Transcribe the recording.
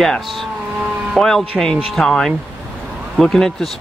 Yes, oil change time. Looking at the